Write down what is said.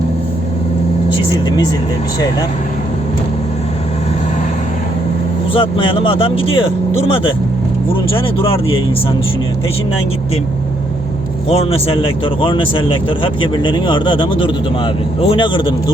Çizildi mizildi bir şeyler. Uzatmayalım, adam gidiyor. Durmadı. Vurunca ne durar diye insan düşünüyor. Peşinden gittim. Korna selektör, korna selektör. Hep kebirlerini orada adamı durdurdum abi. Öne kırdım.